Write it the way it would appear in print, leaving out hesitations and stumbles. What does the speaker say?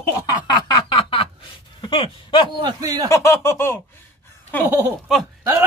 哇塞了！哦，来。